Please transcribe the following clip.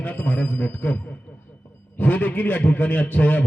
महाराज मेटकर हे देखील या ठिकाणी आजच्या या.